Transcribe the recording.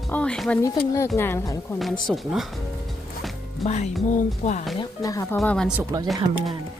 โอ้ยวันนี้เพิ่งเลิกงานค่ะทุกคนวันศุกร์เนาะ บ่ายโมงกว่าแล้วนะคะ เพราะว่าวันศุกร์เราจะทำงาน